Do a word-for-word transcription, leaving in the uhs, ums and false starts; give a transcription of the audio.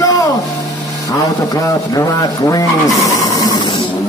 Auto Club Drag Race.